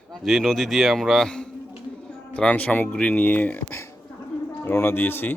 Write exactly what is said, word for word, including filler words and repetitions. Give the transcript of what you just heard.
যে নদী দিয়ে আমরা ত্রাণ সামগ্রী নিয়ে রওনা দিয়েছি।